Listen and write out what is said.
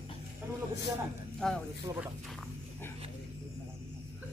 உள்ள குத்திதானே? உள்ள போட்டோம்.